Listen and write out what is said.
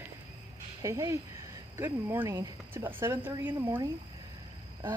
Hey, hey, good morning. It's about 7:30 in the morning.